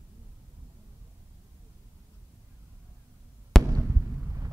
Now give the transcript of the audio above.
(no speech)